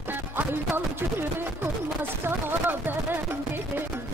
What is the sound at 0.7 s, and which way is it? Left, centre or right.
Speech, right.